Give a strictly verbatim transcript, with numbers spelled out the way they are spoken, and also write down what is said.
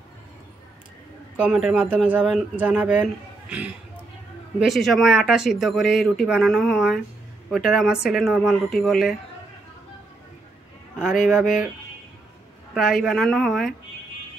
কমেন্টের মাধ্যমে যাবেন, জানাবেন। বেশি সময় আটা সিদ্ধ করে রুটি বানানো হয়, ওইটার আমার ছেলে নর্মাল রুটি বলে। আর এইভাবে প্রায় বানানো হয়।